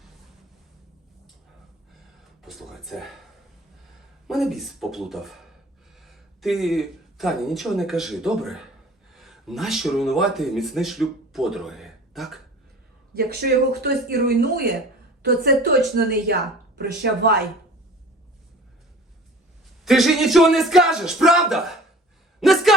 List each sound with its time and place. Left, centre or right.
2.4 s speech: centre
4.3 s speech: centre
13.1 s speech: right
19.8 s speech: centre
22.4 s a sound: centre